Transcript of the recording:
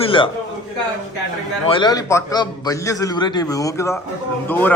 ഇല്ല മൊയലാളി പക്ക വലിയ സെലിബ്രേറ്റ് ചെയ്തു. നോക്കുതാ എന്തോ.